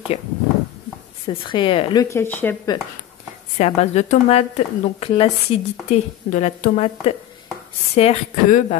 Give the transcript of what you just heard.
Ce serait le ketchup, c'est à base de tomate, donc l'acidité de la tomate sert que